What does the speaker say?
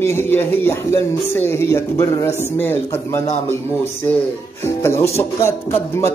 هي هي أحلى النساء، هي كبر راس مال قد ما نعمل موسى. طلعوا سقات قد ما.